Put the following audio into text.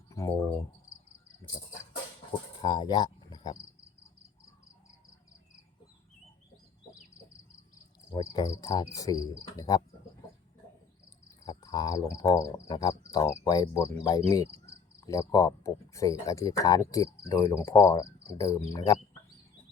โม นะครับ พุทธายะนะครับ หัวใจธาตุสี่นะครับ คาถาหลวงพ่อนะครับ ตอกไว้บนใบมีด แล้วก็ปลุกเสกอธิษฐานจิตโดยหลวงพ่อเดิมนะครับ